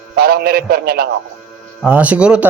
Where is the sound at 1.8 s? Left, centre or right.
Centre.